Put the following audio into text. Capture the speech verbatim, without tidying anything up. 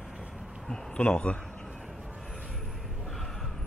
多瑙河。